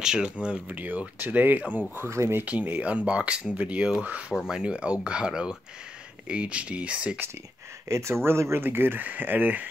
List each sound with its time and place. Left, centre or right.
0.0 s speech: centre
0.7 s speech: right
2.0 s speech: right
2.4 s speech: right
7.9 s speech: right